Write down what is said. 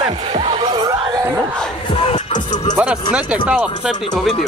Parasti netiek tālāk pa septīto video.